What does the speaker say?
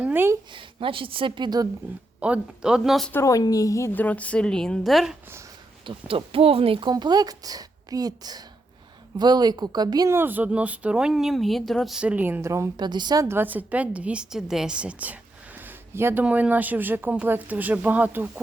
Значить, це під односторонній гідроциліндр. Тобто повний комплект під велику кабіну з одностороннім гідроциліндром 50 25 210. Я думаю, наші вже комплекти вже багато в